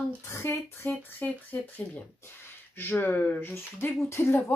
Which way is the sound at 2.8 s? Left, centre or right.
Left.